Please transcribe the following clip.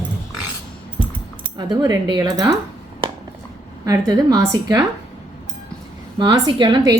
அதுவும் 2 இலை தான். அடுத்தது மாசிக்காய். மாசிக்காயெல்லாம்.